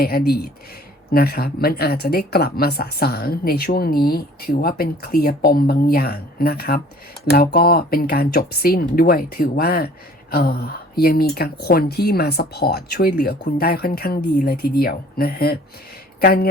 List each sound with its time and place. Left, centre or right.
0.0 s speech: left